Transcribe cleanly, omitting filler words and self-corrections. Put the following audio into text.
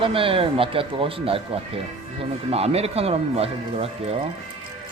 캐러멜 마키아토가 훨씬 나을 것 같아요. 그래서 저는 그러면 아메리카노를 한번 마셔보도록 할게요.